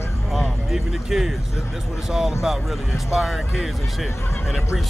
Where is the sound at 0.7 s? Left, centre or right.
Centre.